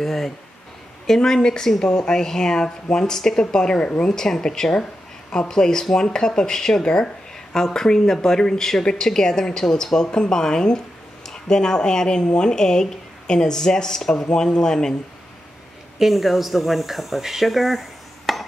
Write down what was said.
Good. In my mixing bowl, I have 1 stick of butter at room temperature. I'll place 1 cup of sugar. I'll cream the butter and sugar together until it's well combined. Then I'll add in 1 egg and a zest of 1 lemon. In goes the 1 cup of sugar.